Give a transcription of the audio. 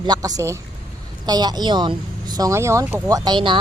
Black kasi. Kaya yon. So ngayon, kukuha tayo.